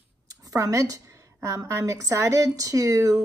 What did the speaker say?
from it. I'm excited to